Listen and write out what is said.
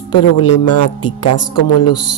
Problemáticas como los